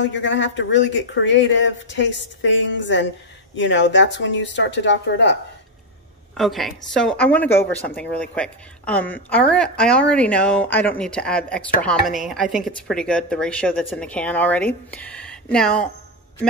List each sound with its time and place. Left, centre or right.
0.0 s speech: left
6.3 s a woman's voice: centre